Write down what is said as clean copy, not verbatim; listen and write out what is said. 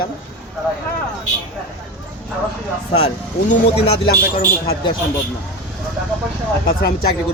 Sir, অনুমতি না দিলে আমরা কারোর মুখে হাত দেওয়া সম্ভব না। আর তাছাড়া আমি চাকরি করি।